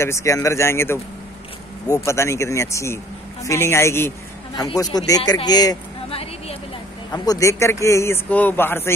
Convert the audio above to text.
जब इसके अंदर जाएंगे तो वो पता नहीं कितनी अच्छी फीलिंग आएगी हमको इसको देख करके, हमारी भी अभिलाषा, हमको देख करके ही इसको बाहर से।